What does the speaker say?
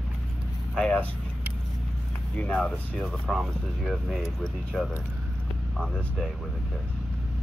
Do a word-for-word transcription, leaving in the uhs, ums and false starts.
I ask you now to seal the promises you have made with each other on this day with a kiss.